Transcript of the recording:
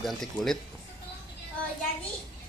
Ganti kulit. Jadi.